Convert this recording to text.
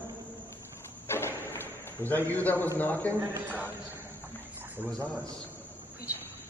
Was that you that was knocking? It was us.